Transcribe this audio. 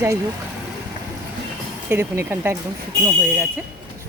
যাই হোক, এই দেখুন এখানটা একদম শুকনো হয়ে গেছে।